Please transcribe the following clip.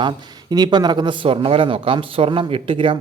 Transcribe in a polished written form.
ഇനിയിപ്പോൾ നടക്കുന്ന സ്വർണ്ണവില നോക്കാം. സ്വർണം 8 ഗ്രാം.